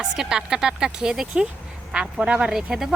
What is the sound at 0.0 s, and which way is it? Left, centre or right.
Speech, centre.